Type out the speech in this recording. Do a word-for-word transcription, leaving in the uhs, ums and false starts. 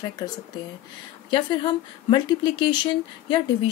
कर सकते हैं, या फिर हम मल्टीप्लिकेशन या डिवीजन।